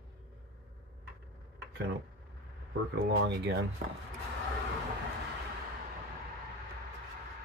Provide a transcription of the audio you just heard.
Kind of work it along again.